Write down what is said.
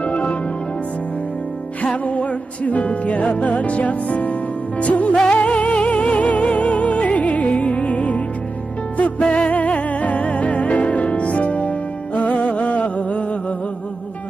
Have worked together just to make the best of.